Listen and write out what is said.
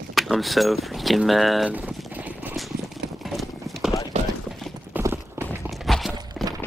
I'm so freaking mad.